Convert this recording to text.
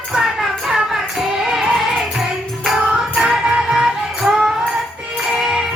பணம் நமக்கே. செந்தூர் கடலலை ஓரத்திலே.